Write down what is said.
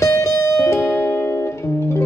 (no speech)